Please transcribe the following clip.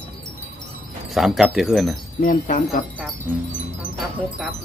สามกับเดี๋ยวขึ้นนะ แม่นสามกับ กับ อืม สามกับหกกับ